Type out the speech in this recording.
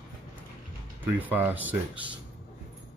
3, 5, 6.